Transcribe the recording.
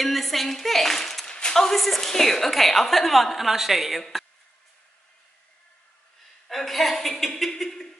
In the same thing. Oh, this is cute. Okay, I'll put them on and I'll show you. Okay.